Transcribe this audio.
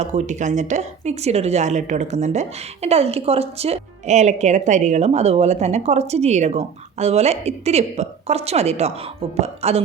ഊറ്റിക്കളഞ്ഞിട്ട് മിക്സിയുടെ ഒരു ജാറിലിട്ട് കൊടുക്കുന്നുണ്ട്. എന്നിട്ട് അതിലേക്ക് കുറച്ച് ഏലക്കയുടെ തരികളും അതുപോലെ തന്നെ കുറച്ച് ജീരകവും അതുപോലെ ഇത്തിരി ഉപ്പ്, കുറച്ച് മതി കേട്ടോ ഉപ്പ്, അതും.